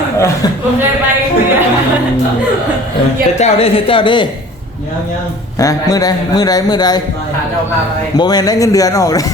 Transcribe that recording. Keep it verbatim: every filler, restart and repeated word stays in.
บ่เคยไปเทื่อ แต่เจ้าเด้แต่เจ้าเด้ ยังยัง ฮะมื้อใดมื้อใดมื้อใด พาเจ้าพาไป บ่แม่นได้เงินเดือนออก